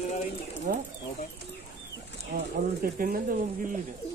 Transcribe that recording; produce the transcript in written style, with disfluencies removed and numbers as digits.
ආ අලුත් සෙට් වෙන්නේ නැද්ද ඔහොම කිරිල්ලිට?